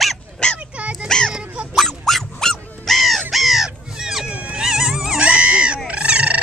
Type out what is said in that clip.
Oh my God, that's a little puppy.